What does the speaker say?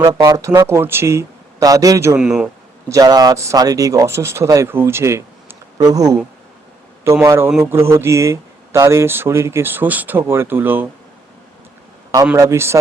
আমরা প্রার্থনা করছি তাদের জন্য যারা আজ শারীরিক অসুস্থতায় ভুগছে। প্রভু, তোমার অনুগ্রহ দিয়ে তাদের শরীরকে সুস্থ করে তুলো। আমরা বিশ্বাস।